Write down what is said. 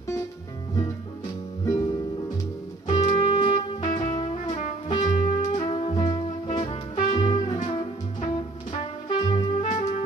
(no speech)